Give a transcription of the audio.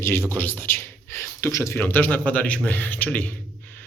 Gdzieś wykorzystać. Tu przed chwilą też nakładaliśmy, czyli